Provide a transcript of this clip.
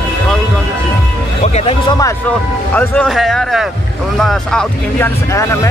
Rahul Gandhi ji. Okay, thank you so much. So also here South Indians and